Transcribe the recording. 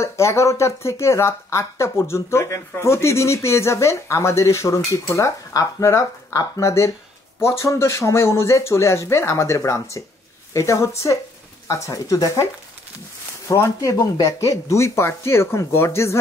11টার থেকে রাত 8টা পর্যন্ত প্রতিদিনই পেয়ে যাবেন আমাদের এই শোরুমটি খোলা। আপনারা আপনাদের পছন্দ সময় অনুযায়ী চলে আসবেন আমাদের ব্রাঞ্চে। এটা হচ্ছে, আচ্ছা একটু দেখাই, ফ্রন্টে এবং ব্যাকে দুই পার্টটি এরকম গর্জিয়াস।